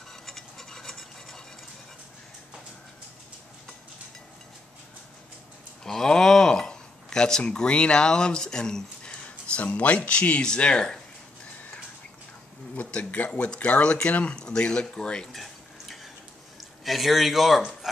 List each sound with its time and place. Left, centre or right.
0.1 s a sound: centre
5.9 s speech: centre
12.7 s a sound: left
13.3 s speech: centre
15.3 s drip: centre
16.5 s speech: centre